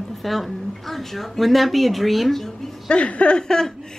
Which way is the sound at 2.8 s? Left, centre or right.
Left.